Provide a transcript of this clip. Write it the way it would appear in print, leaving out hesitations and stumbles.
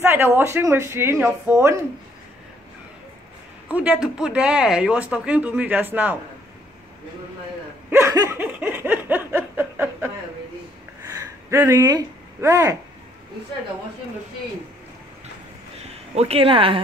Inside the washing machine, your phone? Who dare to put there? You was talking to me just now. Never mind lah. Fine already. Really? Where? Inside the washing machine. Okay lah.